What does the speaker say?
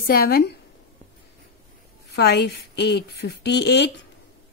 7, 5 8 58.